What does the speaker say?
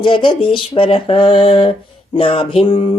जगदीश्वरः। नाभिं।